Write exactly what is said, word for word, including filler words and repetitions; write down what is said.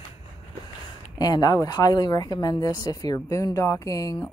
And I would highly recommend this if you're boondocking.